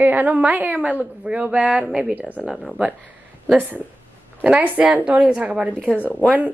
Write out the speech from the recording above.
I know my area might look real bad. Maybe it doesn't, I don't know. But listen, the nightstand, don't even talk about it because one,